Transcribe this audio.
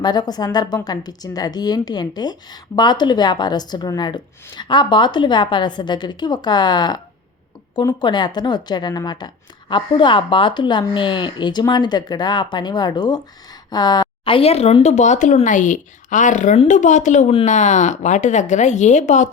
మరొక సందర్భం కనిపించింది. అది ఏంటి అంటే, బాతుల వ్యాపారస్తుడు ఉన్నాడు. ఆ బాతుల వ్యాపారస్తుడి దగ్గరికి ఒక కొనుక్కునే అతను వచ్చాడనమాట. అప్పుడు ఆ బాతులు అమ్మే యజమాని దగ్గర ఆ పనివాడు, అయ్యా రెండు బాతులు ఉన్నాయి, ఆ రెండు బాతులు ఉన్న వాటి దగ్గర ఏ బాతు